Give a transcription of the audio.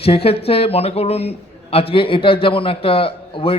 সেক্ষেত্রে মনে করুন আজকে এটা যেমন একটা ওয়েট।